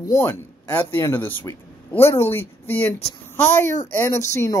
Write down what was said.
1 at the end of this week. Literally, the entire NFC North.